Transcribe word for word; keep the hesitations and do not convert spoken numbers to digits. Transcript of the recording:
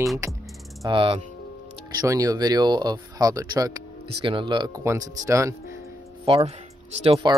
Uh, showing you a video of how the truck is gonna look once it's done. Far, still far.